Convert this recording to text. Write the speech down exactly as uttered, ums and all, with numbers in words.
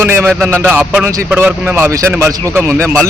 ఏమవుతుందంటే అప్పటి నుంచి ఇప్పటి వరకు మేము ఆ విషయాన్ని మర్చిపోక ముందే మళ్ళీ.